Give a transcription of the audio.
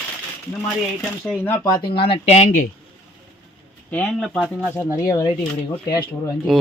இந்த மாதிரி ஐட்டம்ஸ் இன்னும் பார்த்தீங்கன்னா டேங்கில் பார்த்தீங்கன்னா சார் நிறைய வெரைட்டி கிடைக்கும். டேஸ்ட் ஒரு 5.